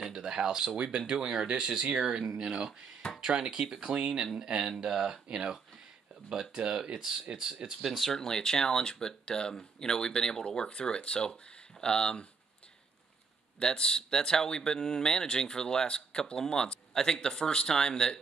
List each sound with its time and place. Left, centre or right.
0.0 s speech: centre
6.5 s speech: centre
8.1 s speech: centre
13.6 s speech: left